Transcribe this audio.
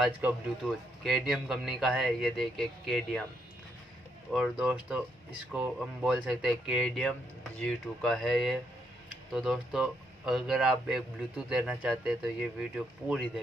आज का Bluetooth KDM company का है, ये देखिए KDM। और दोस्तों इसको हम बोल सकते हैं KDM G2 का है ये। तो दोस्तों अगर आप एक ब्लूटूथ लेना चाहते हैं तो ये वीडियो पूरी देखें।